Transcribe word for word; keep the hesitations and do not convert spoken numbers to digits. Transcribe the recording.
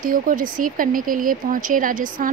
को रिसीव करने के लिए पहुंचे राजस्थान।